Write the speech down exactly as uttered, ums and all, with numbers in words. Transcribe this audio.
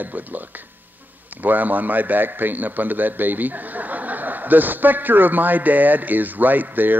Would look. Boy, I'm on my back painting up under that baby. The specter of my dad is right there.